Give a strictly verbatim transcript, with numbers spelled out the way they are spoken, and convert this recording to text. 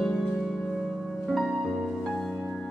(no speech)